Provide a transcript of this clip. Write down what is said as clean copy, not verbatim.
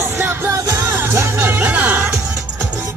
Blah, blah, blah.